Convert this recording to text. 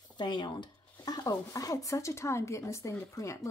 Found. Oh, I had such a time getting this thing to print.